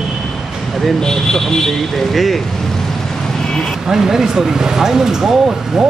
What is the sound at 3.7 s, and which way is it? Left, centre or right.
A man's voice, centre.